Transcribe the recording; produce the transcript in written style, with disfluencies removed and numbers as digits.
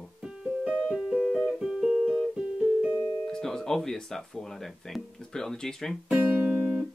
It's not as obvious, that fall, I don't think. Let's put it on the G string.